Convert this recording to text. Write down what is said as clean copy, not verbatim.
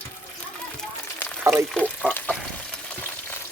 Aray ko. Ah.